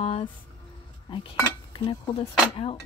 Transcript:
I can't, can I pull this one out?